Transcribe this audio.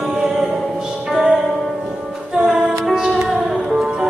Jeszcze.